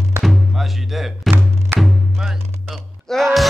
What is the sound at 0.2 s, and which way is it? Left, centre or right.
Music, centre.